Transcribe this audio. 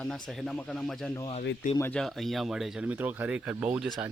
શહેરના મકાનના મજા ન આવે તે મજા અહીંયા મળે છે. અને મિત્રો, ખરેખર બહુ જ શાંતિ.